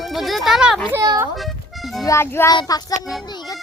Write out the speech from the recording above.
모두 따라와 보세요. 유아 박사님도 이거.